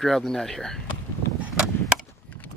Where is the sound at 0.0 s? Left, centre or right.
Centre.